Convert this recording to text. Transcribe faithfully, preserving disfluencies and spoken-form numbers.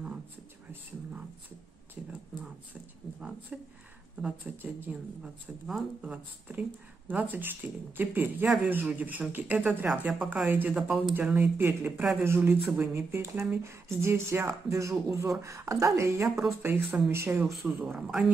Восемнадцать, восемнадцать, девятнадцать, двадцать, двадцать один, двадцать два, двадцать три, двадцать четыре. Теперь я вяжу, девчонки, этот ряд. Я пока эти дополнительные петли провяжу лицевыми петлями. Здесь я вяжу узор, а далее я просто их совмещаю с узором. Они